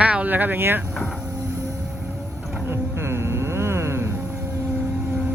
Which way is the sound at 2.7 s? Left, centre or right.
Right.